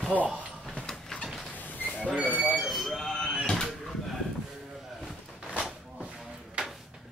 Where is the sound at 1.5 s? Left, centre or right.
Left.